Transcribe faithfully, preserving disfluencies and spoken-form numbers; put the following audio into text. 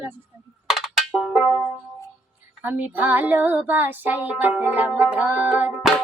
আমি ভালোবাসাই বাতলাম ঘর।